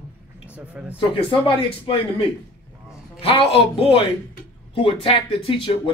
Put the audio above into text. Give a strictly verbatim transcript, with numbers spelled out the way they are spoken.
So for the So can somebody explain to me how a boy who attacked the teacher